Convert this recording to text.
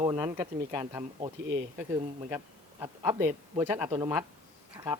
นั้นก็จะมีการทำ OTA ก็คือเหมือนกับอัปเดตเวอร์ชันอัตโนมัติครับ